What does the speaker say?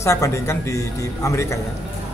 Saya bandingkan di Amerika ya.